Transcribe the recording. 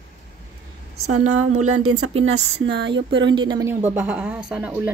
Sana umulan din sa Pinas na yun, pero hindi naman yung babaha. Sana ulan.